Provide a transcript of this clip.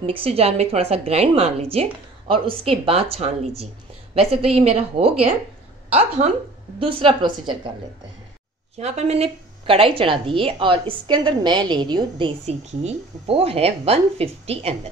Mixie jar में थोड़ा सा ग्राइंड मार लीजिए और उसके बाद छान लीजिए। वैसे तो ये मेरा हो गया। अब हम दूसरा प्रोसीजर कर लेते हैं। यहाँ पर मैंने कढ़ाई चढ़ा दी है और इसके अंदर मैं ले रही हूँ देसी घी, वो है 150 ml।